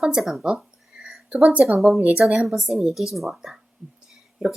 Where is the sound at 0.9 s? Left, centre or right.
Right.